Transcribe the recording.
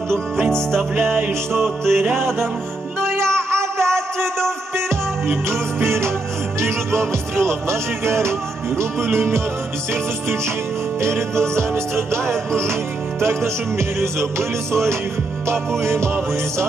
Представляю, что ты рядом, но я опять иду вперед. Иду вперед, вижу два выстрела в наш огород. Беру пулемет, и сердце стучит. Перед глазами страдает мужик. Так в нашем мире забыли своих, папу и маму и сам.